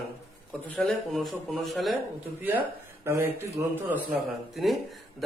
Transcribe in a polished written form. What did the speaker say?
কত সালে? 1515 সালে উটোপিয়া নামে একটি গ্রন্থ রচনা করেন। তিনি।